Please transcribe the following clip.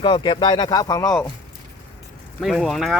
ก็เก็บได้นะครับข้างนอก ไม่ห่วงนะครับ